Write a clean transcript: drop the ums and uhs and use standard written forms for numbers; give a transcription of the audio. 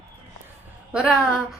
Hurrah!